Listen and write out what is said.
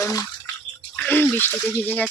কারণ বৃষ্টিতে ভিজে গেছে।